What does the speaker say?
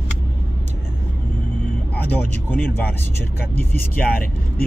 Cioè, ad oggi con il VAR si cerca di fischiare, di